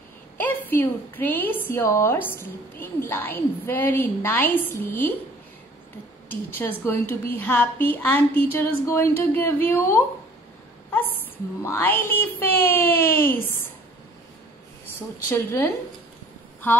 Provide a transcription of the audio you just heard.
If you trace your sleeping line very nicely, the teacher is going to be happy and teacher is going to give you a smiley face. So children, how